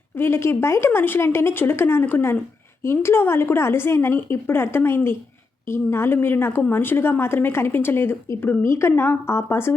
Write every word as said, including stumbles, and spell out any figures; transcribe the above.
వీళ్ళకి బయట మనుషులంటేనే చులకన అనుకున్నాను. ఇంట్లో వాళ్ళు కూడా అలుసేనని ఇప్పుడు అర్థమైంది. ఇన్నాళ్ళు మీరు నాకు మనుషులుగా మాత్రమే కనిపించలేదు. ఇప్పుడు మీకన్నా ఆ పశువు.